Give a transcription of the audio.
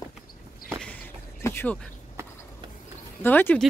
Ты чё? Давайте в